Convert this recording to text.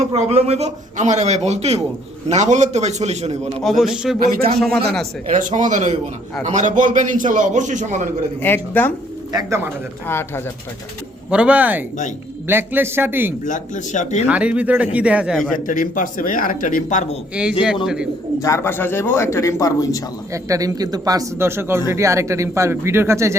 Problem হইব আমার ভাই বলতে হইব, না বললে তো ভাই সলিউশন হইব না। অবশ্যই বলবেন, সমাধান আছে। এটা সমাধান হইব না। আমারে বলবেন, ইনশাল্লাহ অবশ্যই সমাধান করে দিব। একদম। একদম 8000 টাকা। 8000 টাকা। বড় ভাই। ভাই। ব্ল্যাকলেস শার্টিং। ব্ল্যাকলেস শার্টিন। হাড়ির ভিতরে কি দেখা যায়? এই যে একটা ডিম পারছে ভাই, আরেকটা ডিম পারবো। এই যে একটা ডিম। যার বাসা যাইবো একটা ডিম পারবো ইনশাল্লাহ। একটা ডিম কিন্তু পারছে দর্শক অলরেডি, আরেকটা ডিম পারবে। ভিডিওর কাছে।